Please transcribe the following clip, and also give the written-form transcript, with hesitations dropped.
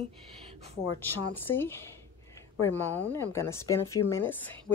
For Chauncey Raemon. I'm going to spend a few minutes